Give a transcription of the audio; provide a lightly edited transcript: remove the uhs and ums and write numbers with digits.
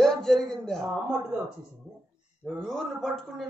ఏం జరిగిందా? మా అమ్మ అడ్డుగా వచ్చేసింది. నువ్వు ఊరిని పట్టుకుని.